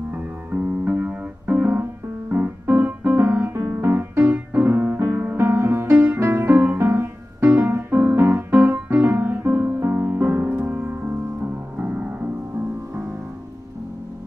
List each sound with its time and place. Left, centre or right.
0.1 s music: right
2.3 s piano: right
5.2 s music: right